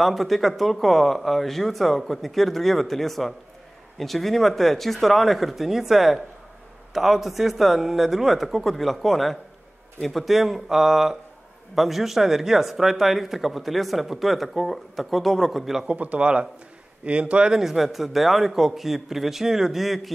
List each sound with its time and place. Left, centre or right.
0.0 s speech: centre
15.9 s a man's voice: right
17.6 s speech: centre